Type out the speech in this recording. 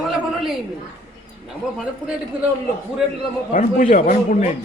ನಮ್ಮ ಪಣಪುಣೆ ಪಿರವಲ್ಲ ಪೂರೆಡ್ಲ ನಮ್ಮ. ಪಣಪೂಜ ಪಣಪುಣ್ಯ.